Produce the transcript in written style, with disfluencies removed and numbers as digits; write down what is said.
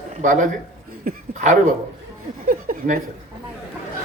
बालाजी खा रे बाबा. नाही सर.